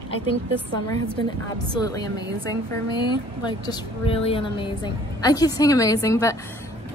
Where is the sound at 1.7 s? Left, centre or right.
Centre.